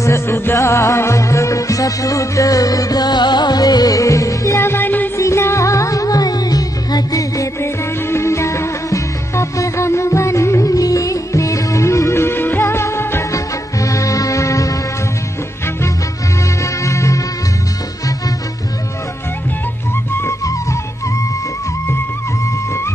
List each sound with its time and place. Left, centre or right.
0.0 s music: left
4.6 s music: left
5.1 s music: left
7.6 s music: left
13.3 s music: left
16.8 s music: left